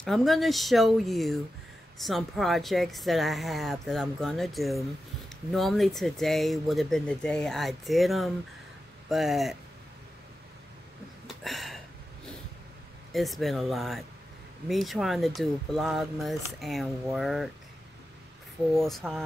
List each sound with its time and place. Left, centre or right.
0.0 s speech: centre
11.4 s a sound: centre
13.1 s speech: centre
18.7 s speech: centre